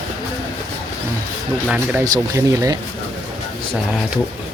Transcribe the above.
ลูกหลานก็ได้ส่งแค่นี้แหละ สาธุ